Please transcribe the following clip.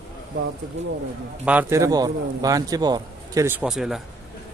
Barter bo'laveradi. Barteri bor, banki bor. Kelishib qolsanglar.